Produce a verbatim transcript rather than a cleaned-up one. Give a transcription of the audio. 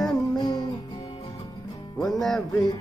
And me, when every